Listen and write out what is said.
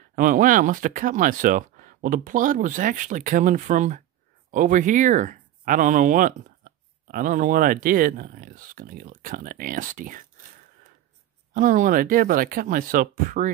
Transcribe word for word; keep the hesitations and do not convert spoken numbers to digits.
I went, wow, I must have cut myself. Well, the blood was actually coming from over here. I don't know what, I don't know what I did. It's gonna get kinda nasty. I don't know what I did, but I cut myself pretty.